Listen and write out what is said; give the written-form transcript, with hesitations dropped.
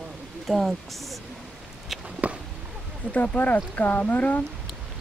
Так. Фотоапарат, камера.